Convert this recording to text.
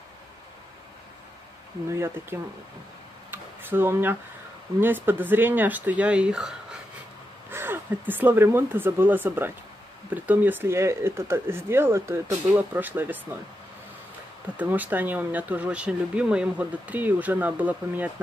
Но я таким... Что у меня есть подозрение, что я их отнесла в ремонт и забыла забрать. Притом, если я это сделала, то это было прошлой весной. Потому что они у меня тоже очень любимые, им года 3, и уже надо было поменять.